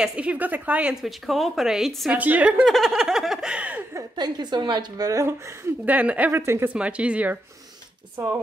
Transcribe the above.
Yes, if you've got a client which cooperates with you, thank you so much, Beryl. Then everything is much easier. So.